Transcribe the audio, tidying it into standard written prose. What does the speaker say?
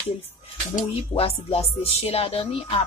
Kite l bouyi pou asid la seche ladan li.